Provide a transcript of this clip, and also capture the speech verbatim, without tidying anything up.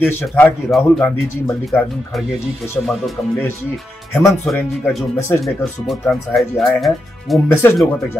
उद्देश्य था कि राहुल गांधी जी, मल्लिकार्जुन खड़गे जी, केशव महतो कमलेश जी, हेमंत सोरेन जी का जो मैसेज लेकर सुबोधकांत सहाय जी आए हैं, वो मैसेज लोगों तक।